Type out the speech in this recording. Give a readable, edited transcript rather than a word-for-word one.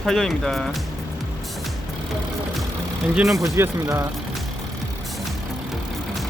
타이어입니다. 엔진은 보시겠습니다.